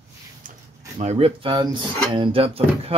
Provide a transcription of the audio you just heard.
My rip fence and depth of cut.